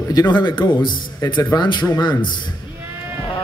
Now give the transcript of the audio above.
You know how it goes. It's Advanced Romance.